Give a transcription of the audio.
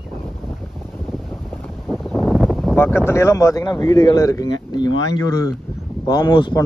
பக்கத்துலாம் பார்த்தீங்கன்னா வீடுகளும் இருக்குங்க. நீங்கள் வாங்கி ஒரு ஃபார்ம் ஹவுஸ்.